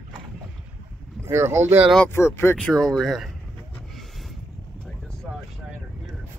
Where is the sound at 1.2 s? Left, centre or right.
Right.